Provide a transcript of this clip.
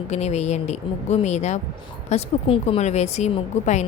ముగ్గుని వేయండి. ముగ్గు మీద పసుపు కుంకుమలు వేసి ముగ్గు పైన.